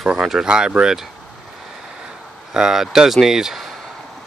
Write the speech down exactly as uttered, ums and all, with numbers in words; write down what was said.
four hundred hybrid. Uh, does need